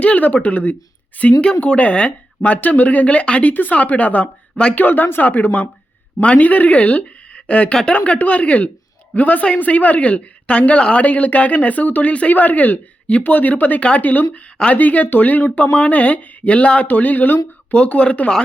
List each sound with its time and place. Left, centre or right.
0.0 s speech: left
1.2 s speech: left
4.8 s speech: left